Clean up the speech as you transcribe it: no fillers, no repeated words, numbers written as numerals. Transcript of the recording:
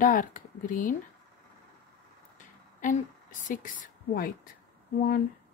Dark green, and 6 white. 1,